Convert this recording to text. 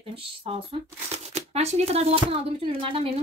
Sağ olsun. Ben şimdiye kadar dolaptan aldığım bütün ürünlerden memnunum.